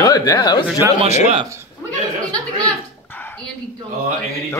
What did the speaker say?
Good, yeah, that was good, There's not much left. Oh my god, there's nothing left. Andy, don't. Andy.